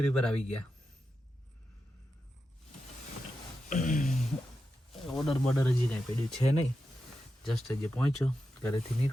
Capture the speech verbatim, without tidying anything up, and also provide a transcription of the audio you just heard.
પર આવી ગયા. ઓર્ડર બોર્ડર હજી કાંઈ પડ્યું છે નહીં, જસ્ટ હજી પહોંચ્યો ઘરેથી. નીકળ્યો.